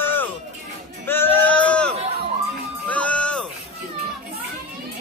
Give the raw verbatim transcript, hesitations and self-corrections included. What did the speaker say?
Boo! Boo!